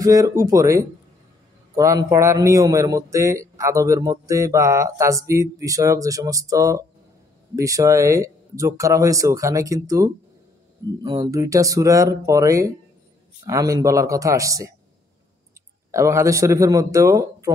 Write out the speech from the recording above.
এর উপরে কোরআন পড়ার নিয়মের মধ্যে, আদবের মধ্যে বা তাজবিদ বিষয়ক যে সমস্ত বিষয়ে যোগ করা হয়েছে, ওখানে কিন্তু দুইটা সূরার পরে আমিন বলার কথা আসছে এবং হাদিস শরীফের মধ্যেও